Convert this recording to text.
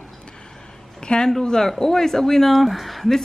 Candles are always a winner. This